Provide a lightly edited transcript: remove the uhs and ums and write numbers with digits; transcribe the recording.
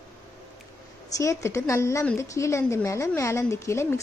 சேர்த்துட்டு நல்லா வந்து கீழேருந்து மேலே, மேலேருந்து கீழே மிக்ஸ்.